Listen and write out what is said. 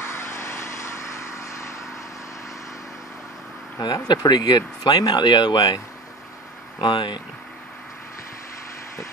Now that was a pretty good flame out the other way. Like, it